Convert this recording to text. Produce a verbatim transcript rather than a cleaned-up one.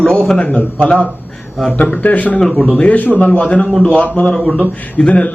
പ്രലോഭനങ്ങൾ, പല ടെംപ്റ്റേഷനുകൾ കൊണ്ടുവന്നു. യേശു എന്നാൽ വചനം കൊണ്ടും ആത്മനിറവ് കൊണ്ടും ഇതിനെല്ലാം.